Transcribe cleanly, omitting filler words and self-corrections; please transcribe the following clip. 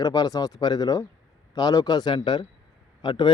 నగరపాలక సంస్థ పరిధిలో తాలూకా సెంటర్ అటువైపు.